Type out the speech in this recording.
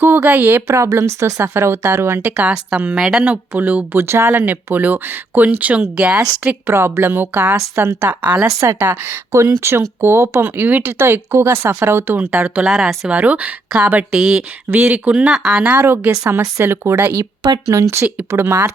ఎక్కువగా ఏ ప్రాబ్లమ్స్తో సఫర్ అవుతారు అంటే కాస్త మెడ నొప్పులు, భుజాల నొప్పులు, కొంచెం గ్యాస్ట్రిక్ ప్రాబ్లము, కాస్తంత అలసట, కొంచెం కోపం, వీటితో ఎక్కువగా సఫర్ అవుతూ ఉంటారు తులారాశి వారు. కాబట్టి వీరికి ఉన్న అనారోగ్య సమస్యలు కూడా ఇప్పటి నుంచి ఇప్పుడు మార్చి